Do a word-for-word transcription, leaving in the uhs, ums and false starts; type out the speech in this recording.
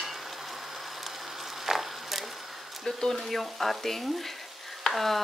Guys, luto na yung ating uh,